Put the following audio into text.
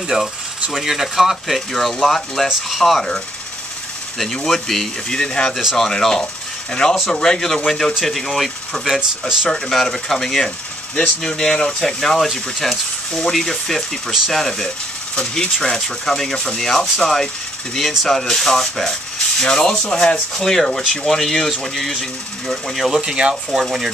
Window, so when you're in the cockpit, you're a lot less hotter than you would be if you didn't have this on at all. And also, regular window tinting only prevents a certain amount of it coming in. This new nanotechnology prevents 40 to 50% of it from heat transfer coming in from the outside to the inside of the cockpit. Now it also has clear, which you want to use when you're looking out for it when you're